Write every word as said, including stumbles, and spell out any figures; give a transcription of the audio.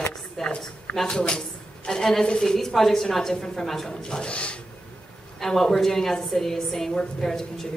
That Metrolinx, and, and as I say, these projects are not different from Metrolinx projects. And what we're doing as a city is saying we're prepared to contribute.